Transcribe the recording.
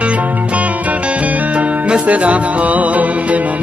مثل غم‌های من.